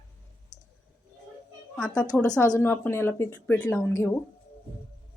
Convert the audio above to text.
आता थोडंसं अजून आपण याला पीठ लावून घेऊ.